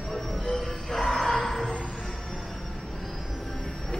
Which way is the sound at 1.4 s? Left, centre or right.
Centre.